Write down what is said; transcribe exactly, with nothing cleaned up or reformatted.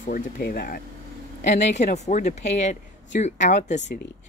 Afford to pay that. And they can afford to pay it throughout the city.